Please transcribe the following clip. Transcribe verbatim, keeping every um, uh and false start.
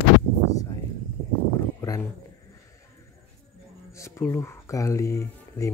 Saya berukuran sepuluh kali lima.